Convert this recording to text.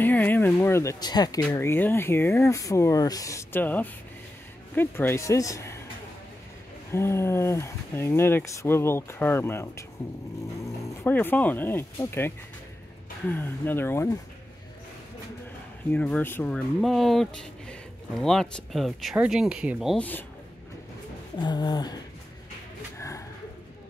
Here I am in more of the tech area here for stuff. Good prices. Magnetic swivel car mount. For your phone, eh? Okay. Another one. Universal remote. Lots of charging cables.